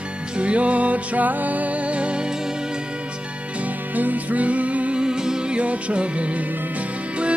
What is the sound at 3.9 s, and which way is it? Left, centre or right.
Music, right.